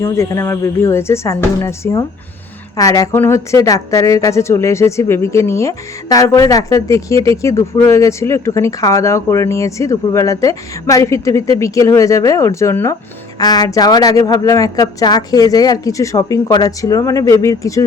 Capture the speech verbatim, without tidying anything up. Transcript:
যেখানে আমার বেবি হয়েছে, Sunview nursing home. আর এখন হচ্ছে ডাক্তারের কাছে চলে এসেছি বেবিকে নিয়ে। তারপরে ডাক্তার দেখিয়ে টেখিয়ে দুপুর হয়ে গেছিলো, একটুখানি খাওয়া দাওয়া করে নিয়েছি দুপুরবেলাতে। বাড়ি ফিরতে ফিরতে বিকেল হয়ে যাবে ওর জন্য। আর যাওয়ার আগে ভাবলাম এক কাপ চা খেয়ে যাই, আর কিছু শপিং করার ছিল, মানে বেবির কিছু।